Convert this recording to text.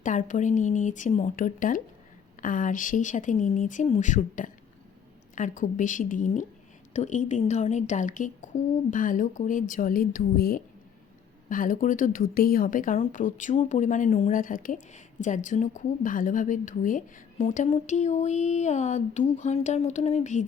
তারপরে নিয়ে নিয়েছি মটর ডাল, আর সেই সাথে নিয়ে নিয়েছি মুসুর ডাল, আর খুব বেশি দিইনি। তো এই তিন ধরনের ডালকে খুব ভালো করে জলে ধুয়ে, ভালো করে তো ধুতেই হবে কারণ প্রচুর পরিমাণে নোংরা থাকে, যার জন্য খুব ভালোভাবে ধুয়ে মোটামুটি ওই 2 ঘন্টার মতন আমি।